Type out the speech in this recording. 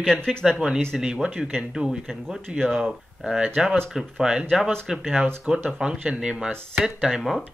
You can fix that one easily. What you can do, you can go to your JavaScript file. JavaScript has got the function name as setTimeout.